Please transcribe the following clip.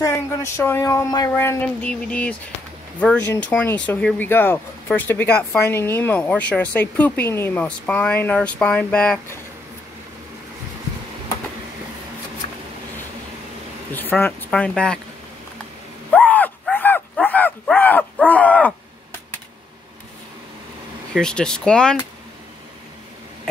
I'm going to show you all my random DVDs version 20, so here we go. First up we got Finding Nemo, or should I say Poopy Nemo. Spine or spine back. His front, spine back. Here's disc 1.